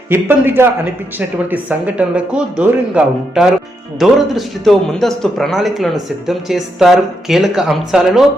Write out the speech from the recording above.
ఇబ్బందిగా అనిపించినటువంటి సంఘటనలకు దూరంగా ఉంటారు. దూరదృష్టితో ముందస్తు ప్రణాళికలను సిద్ధం చేస్తారు. కీలక అంశాలలో